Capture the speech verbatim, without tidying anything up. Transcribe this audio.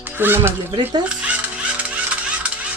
Entonces nada más le aprietas.